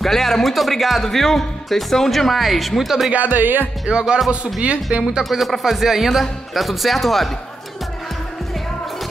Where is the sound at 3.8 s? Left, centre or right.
Right.